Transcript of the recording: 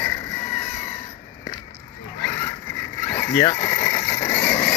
Yeah.